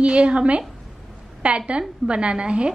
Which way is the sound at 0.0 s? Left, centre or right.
Right.